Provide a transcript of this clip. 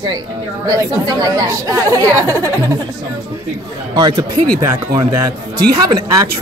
Great. But something like that. Yeah. All right, to piggyback on that, do you have an actual